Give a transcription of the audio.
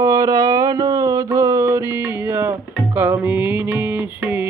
পরাণ ধরিয়া কামিনী।